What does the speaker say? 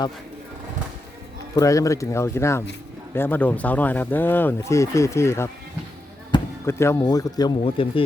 ผู้ใดยังไม่ได้กินข้าวกินน้ำแวะมาโดมสาวน้อยนะครับเด้อที่ครับ ก๋วยเตี๋ยวหมูก๋วยเตี๋ยวหมูเต็มที่